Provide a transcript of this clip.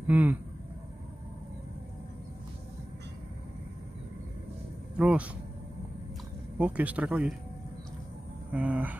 Terus. Oke, strike lagi. Nah.